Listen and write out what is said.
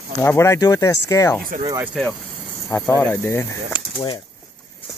What'd I do with that scale? You said right by his tail. I thought I did. Yeah. Where?